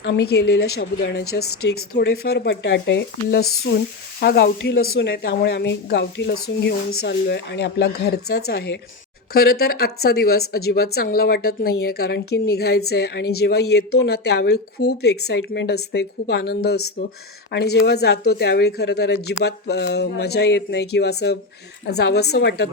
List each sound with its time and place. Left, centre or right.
0.5 s a woman's voice: left